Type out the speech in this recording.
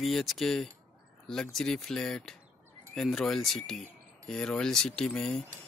BHK luxury flat in Royal City. ये royal city में।